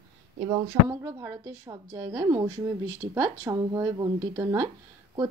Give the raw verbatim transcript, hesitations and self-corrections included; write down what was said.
এবং সমগ্র ভারতের সব জায়গায় মৌসুমি বৃষ্টিপাত সমভাবে বণ্টিত নয়।